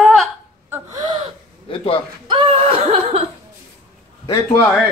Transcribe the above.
Et toi? Et toi, hey?